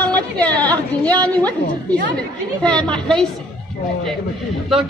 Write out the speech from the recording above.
Ad ɣ-d-tini aniwa-t nettat isem. Merḥba yes-m. Donc,